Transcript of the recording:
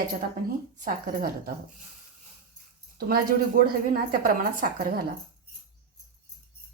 याच्यात आपण ही साखर घालत आहोत. तुम्हाला जेवढी गोड हवी ना त्या प्रमाणात साखर घाला.